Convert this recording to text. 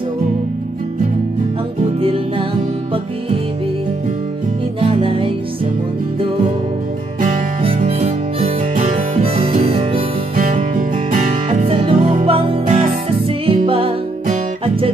Ang butil ng pag-ibig inalay sa mundo. At sa lupang nasa sipag at